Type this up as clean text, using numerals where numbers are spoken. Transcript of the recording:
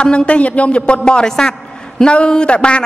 នឹងទេញាតិញោមជាពុទ្ធបរិស័ទនៅតែបាន។